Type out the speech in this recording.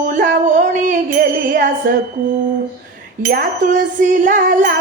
लावोणी गेली सखू, या तुळशीला.